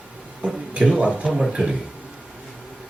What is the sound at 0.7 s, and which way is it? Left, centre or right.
Speech, right.